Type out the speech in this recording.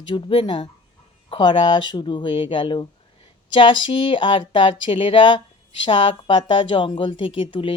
জুটবে না। খরা শুরু হয়ে গেল। চাষি আর তার ছেলেরা শাক পাতা জঙ্গল থেকে তুলে।